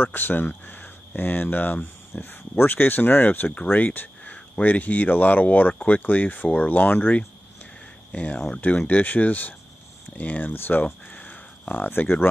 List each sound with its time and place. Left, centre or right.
0.0 s speech: left
4.2 s speech: left
7.0 s speech: left
11.1 s crow: left